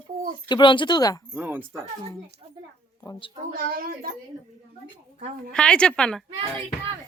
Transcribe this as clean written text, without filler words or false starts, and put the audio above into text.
ఇప్పుడు ఉంచుతూగా. ఉంచుతా. ఉంచు. హాయ్ చెప్పన్న.